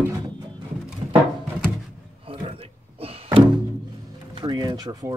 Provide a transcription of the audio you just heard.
What are they? 3-inch or 4